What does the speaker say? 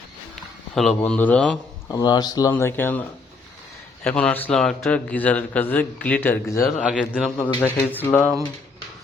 Hello বন্ধুরা, আমরা আসছিলাম, দেখেন এখন আসছিলাম একটা গিজারের কাজে, গ্লিটার গিজার। আগের দিন আপনাদের দেখাইছিলাম।